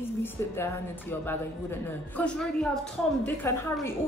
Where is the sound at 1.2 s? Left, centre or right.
Centre.